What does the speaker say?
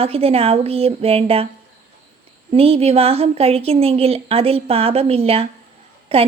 വിവാഹിതനാവുകയും വേണ്ട. നീ വിവാഹം കഴിക്കുന്നെങ്കിൽ അതിൽ പാപമില്ല.